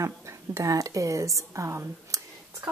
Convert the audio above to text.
That is, it's called.